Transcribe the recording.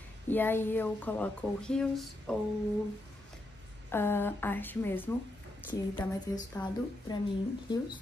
E aí eu coloco o Reels ou a arte mesmo, que dá mais resultado pra mim, Reels.